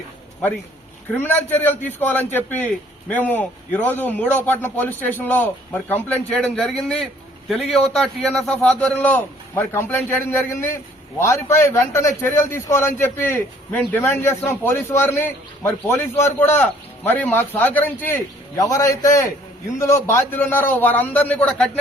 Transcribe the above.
మరి క్రిమినల్ చర్యలు తీసుకోవాలని చెప్పి మేము ఈరోజు మూడవ పట్టణ పోలీస్ స్టేషన్ లో మరి కంప్లైంట్ చేయడం జరిగింది. తెలుగు యువత టీఎన్ఎస్ఎఫ్ ఆధ్వర్యంలో మరి కంప్లైంట్ చేయడం జరిగింది. వారిపై వెంటనే చర్యలు తీసుకోవాలని చెప్పి మేము డిమాండ్ చేస్తున్నాం పోలీసు వారిని. మరి పోలీసు వారు కూడా మరి మాకు సహకరించి ఎవరైతే ఇందులో బాధ్యులు ఉన్నారో వారందరినీ కూడా కఠిన